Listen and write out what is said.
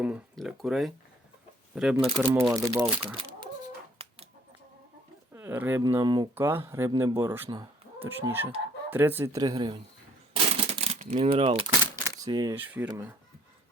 Для курей. Рибна кормова добавка. Рибна мука, рибне борошно, точніше. 33 гривні. Мінералка цієї ж фірми.